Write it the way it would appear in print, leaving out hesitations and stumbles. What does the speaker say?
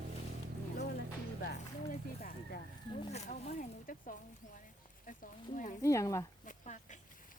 โลละ4 บาท โลละ4 บาท จ้ะ เอามาให้หนูจักสองหัวเนี่ยไปสองหน่วย นี่หยังล่ะ บักฟัก